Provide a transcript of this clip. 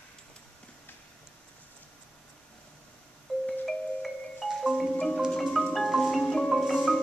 (no speech)